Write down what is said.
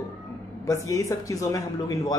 बस यही सब चीज़ों में हम लोग इन्वॉल्व।